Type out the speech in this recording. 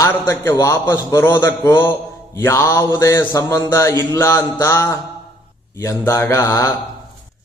ಭಾರತಕ್ಕೆ ವಾಪಸ್ ಬರೋದಕ್ಕೂ ಯಾವುದೇ ಸಂಬಂಧ ಇಲ್ಲ ಅಂತ ಎಂದಾಗ.